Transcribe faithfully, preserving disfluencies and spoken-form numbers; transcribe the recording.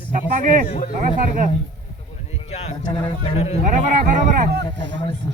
टप्पा घे बघा सारखं. बरोबर आहे, बरोबर आहे.